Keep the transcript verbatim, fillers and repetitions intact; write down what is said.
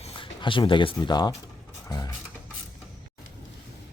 하시면 되겠습니다. 예.